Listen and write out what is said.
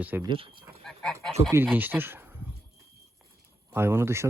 Kesebilir. Çok ilginçtir. Hayvanı dışarı